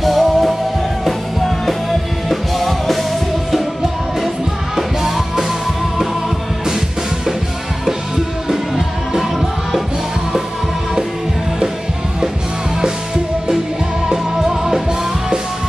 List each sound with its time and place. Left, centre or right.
0.0 s music: centre
4.7 s music: centre
8.5 s music: centre
14.0 s music: centre